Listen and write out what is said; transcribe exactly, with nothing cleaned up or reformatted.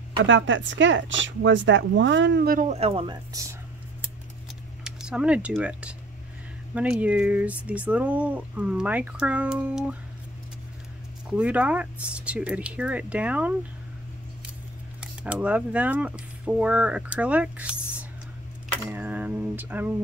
About that sketch was that one little element. So I'm gonna do it. I'm gonna use these little micro glue dots to adhere it down. I love them for acrylics, and I'm